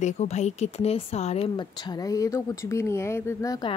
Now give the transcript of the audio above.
देखो भाई कितने सारे मच्छर है, ये तो कुछ भी नहीं है, ये तो इतना।